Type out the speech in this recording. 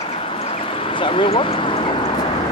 Is that a real one?